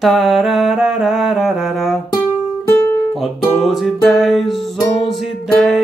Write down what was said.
Tarararararará. Ó, 12, 10, 11, 10.